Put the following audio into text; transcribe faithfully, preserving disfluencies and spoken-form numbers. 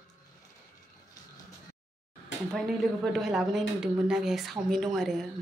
ओमफ्राय नै लोगोफोर, दहाय लाबोनाय नुदोंमोन ना, बेहाय चावमिन दं आरो।